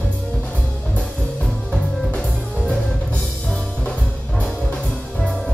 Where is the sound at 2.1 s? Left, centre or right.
Centre.